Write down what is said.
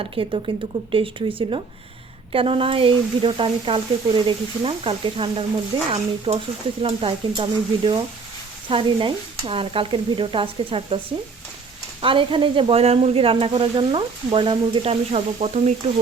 আর খেতেও কিন্তু খুব টেস্ট হয়েছিল। কেননা এই ভিডিওটা আমি কালকে করে রেখেছিলাম, কালকে ঠান্ডার মধ্যে আমি একটু অসুস্থ ছিলাম, তাই কিন্তু আমি ভিডিও ছাড়ি নাই। আর কালকের ভিডিওটা আজকে ছাড়তাছি। আর এখানে যে ব্রয়লার মুরগি রান্না করার জন্য ব্রয়লার মুরগিটা আমি সর্বপ্রথমে একটু